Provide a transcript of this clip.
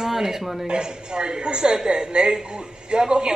Honest, my nigga. Who said that? Nagel. Y'all go.